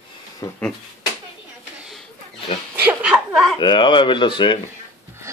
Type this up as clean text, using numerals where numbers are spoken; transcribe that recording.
Ja, wer will das sehen?